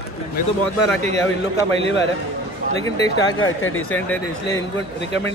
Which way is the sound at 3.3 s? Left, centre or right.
Left.